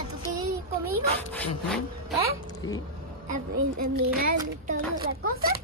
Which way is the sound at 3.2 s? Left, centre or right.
Right.